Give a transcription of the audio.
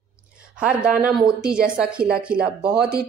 हर दाना मोती जैसा खिला खिला, बहुत ही।